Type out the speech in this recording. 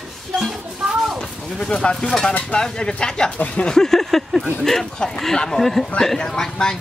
នេះវាថាជូនបានផ្លែអីវាកាច់ខកខ្លាំងមក ខ្លាចបាញ់បាញ់។